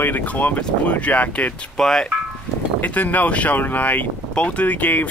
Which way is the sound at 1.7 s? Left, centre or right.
Centre.